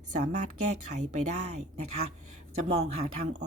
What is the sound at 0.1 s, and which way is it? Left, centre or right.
A woman's voice, right.